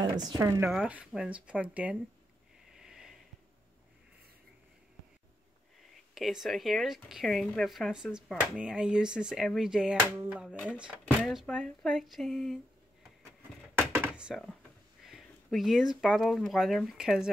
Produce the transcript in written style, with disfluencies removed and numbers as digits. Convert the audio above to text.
It's turned off when it's plugged in. Okay, so here's Keurig that Francis bought me. I use this every day. I love it. There's my reflection. So we use bottled water because